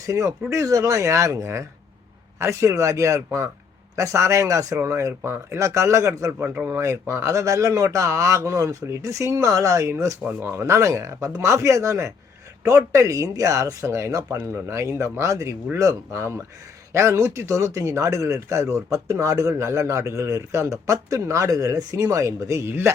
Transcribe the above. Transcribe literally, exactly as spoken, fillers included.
Cinema ப்ரொடியூசர்லாம் யாருங்க? அரசியல்வாதியாக இருப்பான், இல்லை சாராயங்காசுறவனாக இருப்பான், இல்லை கள்ளக்கடத்தல் பண்ணுறவனாக இருப்பான். அதை வெள்ளை நோட்டாக ஆகணும்னு சொல்லிட்டு சினிமாவில் இன்வெஸ்ட் பண்ணுவான் அவன் தானேங்க. அப்போ அது மாஃபியா தானே. டோட்டல் இந்தியா அரசாங்கம் என்ன பண்ணணும்னா, இந்த மாதிரி உள்ள ஆமாம், ஏன்னா நூற்றி தொண்ணூத்தஞ்சு நாடுகள் இருக்குது. அதில் ஒரு பத்து நாடுகள் நல்ல நாடுகள் இருக்குது. அந்த பத்து நாடுகளில் சினிமா என்பதே இல்லை.